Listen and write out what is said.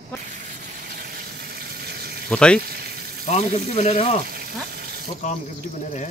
पोताई? काम के भी बने रहे हो? हाँ? वो काम के भी बने रहे।